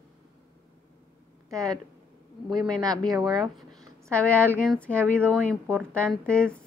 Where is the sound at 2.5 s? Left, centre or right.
Centre.